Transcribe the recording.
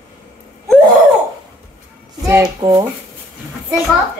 おお、成功。成功。